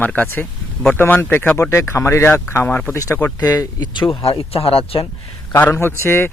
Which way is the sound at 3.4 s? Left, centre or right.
Left.